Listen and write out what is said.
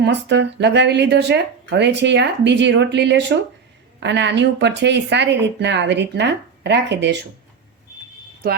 મસ્ત લગાવી લીધો છે. હવે છે આ બીજી રોટલી લેશું અને આની ઉપર છે એ સારી રીતના આવી રીતના રાખી દેશું. તો.